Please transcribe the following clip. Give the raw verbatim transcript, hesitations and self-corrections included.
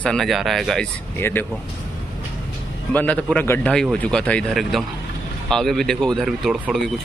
ऐसा नज़ारा है गाइस, ये देखो बन रहा था पूरा गड्ढा ही हो चुका था इधर एकदम। आगे भी देखो, उधर भी तोड़ फोड़ के कुछ।